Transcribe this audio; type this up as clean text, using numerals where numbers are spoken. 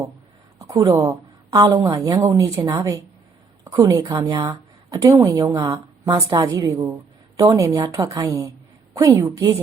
အခုတော့အားလုံးကရန်ကုန်နေချင်တာပဲ။အခုနေခါများအတွင်းဝန်ရုံးကမာစတာကြီးတွေကိုတောနယ်များထွက်ခိုင်းရင်ခွင့်ယူပြေး။